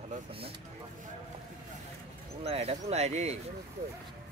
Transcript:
ভালো আছেন না? পোলা এটা পোলাই রে।